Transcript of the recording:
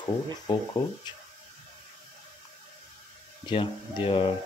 Coach, forecourt. Yeah, they are.